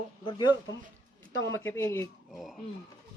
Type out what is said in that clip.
รถเยอะผมต้องเอามาเก็บเองอีก อ๋อ อืม